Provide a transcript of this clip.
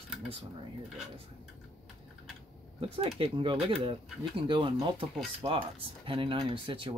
This one right here, guys. Looks like it can go, look at that. You can go in multiple spots depending on your situation.